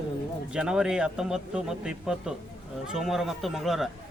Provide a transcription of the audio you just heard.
ಜನವರಿ 19 ಮತ್ತು 20, ಸೋಮವಾರ ಮತ್ತು ಮಂಗಳವಾರ.